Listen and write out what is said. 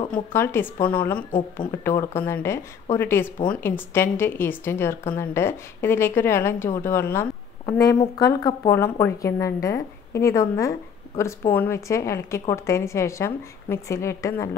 മുക്കാൽ ടീസ്പൂണോളം ഉപ്പും ഇട്ട് കൊടുക്കുന്നുണ്ട്. ഒരു ടീസ്പൂൺ ഇൻസ്റ്റൻറ്റ് ഈസ്റ്റും ചേർക്കുന്നുണ്ട്. ഇതിലേക്കൊരു ഇളം ചൂടുവെള്ളം 1.75 കപ്പോളം ഒഴിക്കുന്നുണ്ട്. ഇനി ഇതൊന്ന് ഒരു സ്പൂൺ വെച്ച് ഇളക്കി കൊടുത്തതിന് ശേഷം മിക്സിയിലിട്ട് നല്ല